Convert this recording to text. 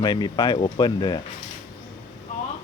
ไมมีป้าย open ด้วยอะ อ๋อ